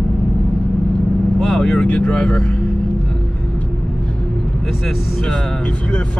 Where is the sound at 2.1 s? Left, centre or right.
Centre.